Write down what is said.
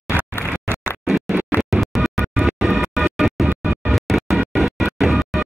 (no speech)